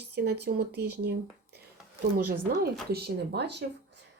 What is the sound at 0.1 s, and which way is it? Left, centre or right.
Speech, right.